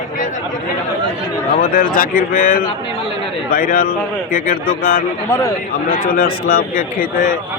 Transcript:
আমাদের জাকির ভাইয়ের ভাইরাল কেকের দোকান, আমরা চলে আসলাম কেক খেতে।